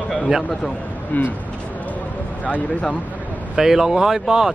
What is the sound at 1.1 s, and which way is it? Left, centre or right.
Speech, left.